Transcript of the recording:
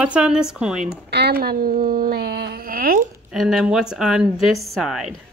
What's on this coin? I'm a man. And then what's on this side?